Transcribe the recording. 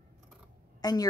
And your